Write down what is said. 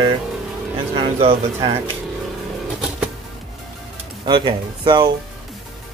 In terms of attack. Okay, so.